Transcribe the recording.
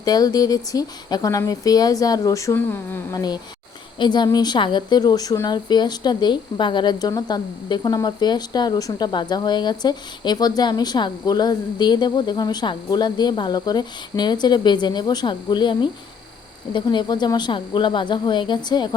তেল দিয়ে দিচ্ছি। এখন আমি পেঁয়াজ আর রসুন, মানে এই যে আমি শাকেতে রসুন আর পেঁয়াজটা দেই বাগারের জন্য, তা দেখুন আমার পেঁয়াজটা আর রসুনটা ভাজা হয়ে গেছে। এ পর্যায়ে আমি শাকগুলো দিয়ে দেবো। দেখুন আমি শাকগুলো দিয়ে ভালো করে নেড়ে চেড়ে ভেজে নেব শাকগুলি আমি। দেখুন এ পর্যায়ে আমার শাকগুলো ভাজা হয়ে গেছে। এখন।